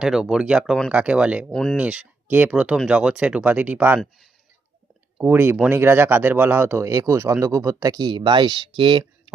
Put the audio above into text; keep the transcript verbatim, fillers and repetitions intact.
আঠেরো, বর্গী আক্রমণ কাকে বলে? উনিশ, কে প্রথম জগৎ শেঠ উপাধিটি পান? কুড়ি, বণিক রাজা কাদের বলা হতো? একুশ, অন্ধকূপ হত্যা কি? বাইশ, কে?